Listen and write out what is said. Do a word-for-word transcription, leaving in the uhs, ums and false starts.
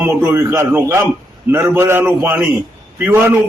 મોટું વિકાસનું કામ નર્મદાનું પાણી પીવાનું.